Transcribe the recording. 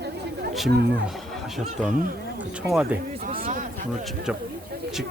집무하셨던 그 청와대 오늘 직접.